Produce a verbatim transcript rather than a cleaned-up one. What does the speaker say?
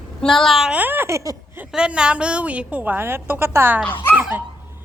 นาราเอ้ย เล่นน้ำหรือหวีหัวนะตุ๊กตาเนี่ย